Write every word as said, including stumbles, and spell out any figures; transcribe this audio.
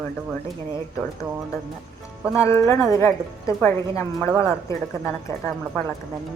വീണ്ടും വീണ്ടും ഇങ്ങനെ ഇട്ട് കൊടുത്തുകൊണ്ടിരുന്ന്. അപ്പോൾ നല്ലോണം ഇവരടുത്ത് പഴകി നമ്മൾ വളർത്തിയെടുക്കുന്ന കണക്കേട്ടാ നമ്മൾ പള്ളക്ക് തന്നെ.